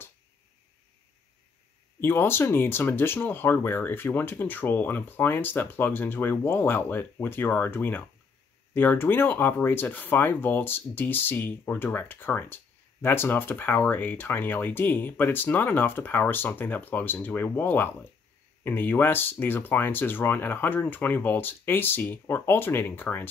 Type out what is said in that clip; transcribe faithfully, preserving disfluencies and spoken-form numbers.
You also need some additional hardware if you want to control an appliance that plugs into a wall outlet with your Arduino. The Arduino operates at five volts D C or direct current. That's enough to power a tiny L E D, but it's not enough to power something that plugs into a wall outlet. In the U S, these appliances run at a hundred twenty volts A C or alternating current.